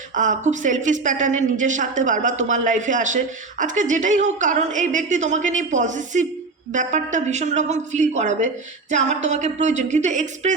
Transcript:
খুব সেলফিশ প্যাটার্নে নিজের স্বার্থে বারবার তোমার লাইফে আসে। আজকে যেটাই হোক কারণ, এই ব্যক্তি তোমাকে নিয়ে পজিটিভ ব্যাপারটা ভীষণ রকম ফিল করাবে যে আমার তোমাকে প্রয়োজন, কিন্তু এক্সপ্রেস।